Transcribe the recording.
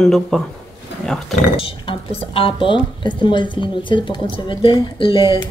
După. Ia uite. Am pus apă peste măslinuțe, după cum se vede, le